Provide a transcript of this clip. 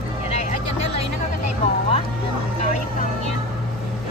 Ở đây ở trên cái ly nó có cái label á, nên mình coi giúp con nha.